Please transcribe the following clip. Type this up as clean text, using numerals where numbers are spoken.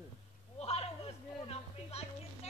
Water was pouring off me like.